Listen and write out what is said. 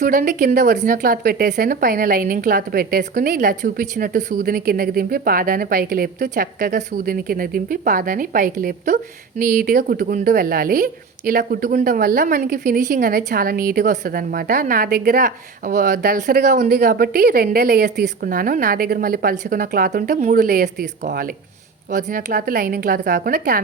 చూడండి, కింద original cloth పెట్టేసాను, పైన లైనింగ్ క్లాత్ పెట్టేసుకుని ఇలా చూపించినట్టు సూదిని కిందకి దింపి పాదాన్ని పైకి లేపుతూ చక్కగా సూదిని కిందకి దింపి పాదాన్ని పైకి లేపుతూ నీట్గా కుట్టుకుంటూ వెళ్ళాలి. ఇలా కుట్టుకుంటాం వల్ల మనకి ఫినిషింగ్ అనేది చాలా నీట్గా వస్తుంది అనమాట. నా దగ్గర దలసరిగా ఉంది కాబట్టి రెండే లేయర్స్ తీసుకున్నాను. నా దగ్గర మళ్ళీ పలుచుకున్న క్లాత్ ఉంటే 3 లేయర్స్ తీసుకోవాలి. Original cloth lining cloth కాకుండా.